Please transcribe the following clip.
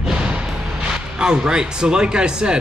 All right, so like I said,